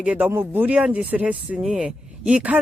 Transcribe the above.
너무 무리한 짓을 했으니 이